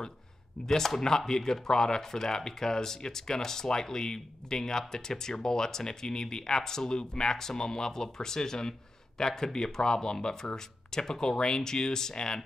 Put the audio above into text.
This would not be a good product for that because it's going to slightly ding up the tips of your bullets, and if you need the absolute maximum level of precision, that could be a problem. But for typical range use and